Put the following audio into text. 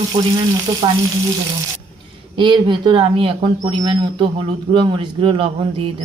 পরিমাণ মতো পানি দিয়ে দেবো। এর ভেতর আমি এখন পরিমাণ মতো হলুদ গুঁড়ো, মরিচ গুঁড়ো, লবণ দিয়ে দেবো।